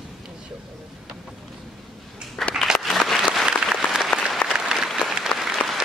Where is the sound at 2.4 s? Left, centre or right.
Centre.